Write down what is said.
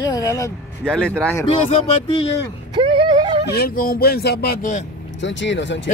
Ya le traje ropa. Mira zapatillas. Y él con un buen zapato. Son chinos, son chinos.